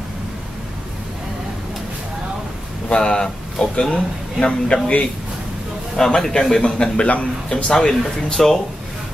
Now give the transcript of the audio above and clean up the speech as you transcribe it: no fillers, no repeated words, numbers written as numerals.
Và ổ cứng 500 GB. Máy được trang bị màn hình 15.6 inch có phím số.